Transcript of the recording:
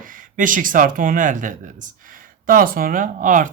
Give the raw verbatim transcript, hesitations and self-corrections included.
beş x artı onu elde ederiz. Daha sonra artı.